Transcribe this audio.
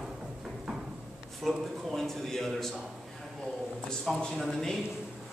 Flip the coin to the other side. Dysfunction on the knee.